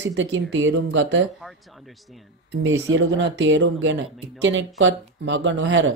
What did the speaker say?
සිතකින් තේරුම් ගත මේ සියලු දෙනා තේරුම්ගෙන එක්කෙනෙක්වත් මග නොහැර.